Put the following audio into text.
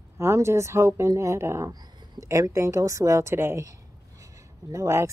I'm just hoping that everything goes well today. No accidents.